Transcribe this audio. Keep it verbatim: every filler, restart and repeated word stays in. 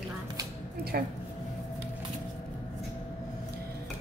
Okay.